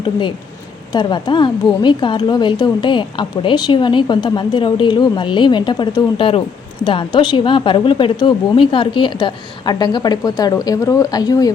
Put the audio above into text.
ఉంటుంది. తర్వాత భూమి కారులో వెళ్తూ ఉంటే అప్పుడే శివని కొంతమంది రౌడీలు మళ్ళీ వెంట పడుతూ ఉంటారు. దాంతో శివ పరుగులు పెడుతూ భూమి కారుకి అడ్డంగా పడిపోతాడు. ఎవరో అయ్యో.